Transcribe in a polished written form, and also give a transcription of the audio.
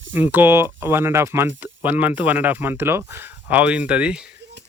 ఇంకో 1.5 month, 1 month, 1.5 మంత్లో ఆవు ఇంతది.